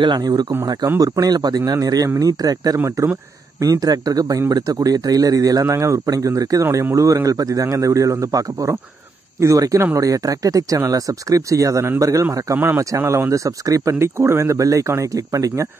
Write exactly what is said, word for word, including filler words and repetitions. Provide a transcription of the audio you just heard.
அனைவருக்கும் வணக்கம். விற்பனையில் பார்த்தீங்கன்னா நிறைய மினி டிராக்டர் மற்றும் மினி டிராக்டருக்கு பயன்படுத்தக்கூடிய ட்ரெய்லர் இது எல்லாம் தாங்க விற்பனைக்கு வந்திருக்கு. இதனுடைய முழு விவரங்கள் பற்றி தாங்க இந்த வீடியோவில் வந்து பார்க்க போகிறோம். இது வரைக்கும் நம்மளுடைய டிராக்டர்டெக் சேனலை சப்ஸ்கிரைப் செய்யாத நண்பர்கள் மறக்காமல் நம்ம சேனலை வந்து சப்ஸ்கிரைப் பண்ணி கூடவே இந்த பெல் ஐக்கானை கிளிக் பண்ணிக்கங்க.